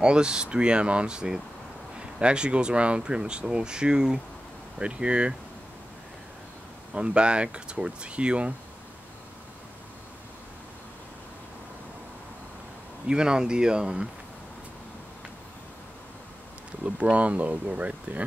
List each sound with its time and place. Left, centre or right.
0.0 s speech: centre
6.9 s speech: centre
13.0 s speech: centre
16.8 s speech: right